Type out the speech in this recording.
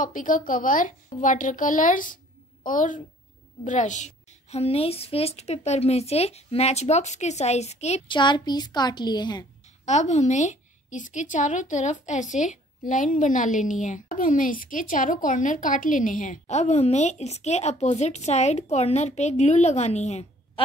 Copy का cover, water colours और brush. हमने इस वेस्ट पेपर में से मैचबॉक्स के साइज के 4 पीस काट लिए हैं। अब हमें इसके चारों तरफ ऐसे लाइन बना लेनी है। अब हमें इसके चारों कॉर्नर काट लेने हैं। अब हमें इसके opposite side corner पे ग्लू लगानी है।